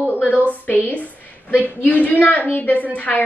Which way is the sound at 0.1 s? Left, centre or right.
Left.